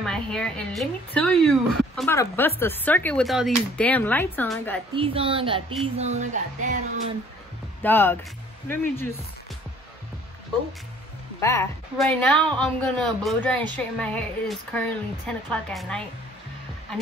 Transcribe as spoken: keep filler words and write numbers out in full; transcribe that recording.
My hair, and let me tell you, I'm about to bust a circuit with all these damn lights on. I got these on, got these on, I got that on. Dog, let me just, oh, bye. Right now, I'm gonna blow dry and straighten my hair. It is currently ten o'clock at night.